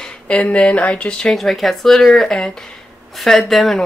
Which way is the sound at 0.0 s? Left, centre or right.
Left.